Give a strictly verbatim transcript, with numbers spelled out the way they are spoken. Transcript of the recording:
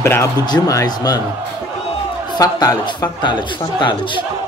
Brabo demais, mano. Fatality, fatality, fatality.